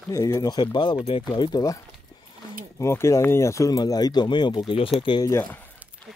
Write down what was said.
No resbala porque tiene clavito, ¿verdad? Vamos aquí la niña azul al ladito mío, porque yo sé que ella.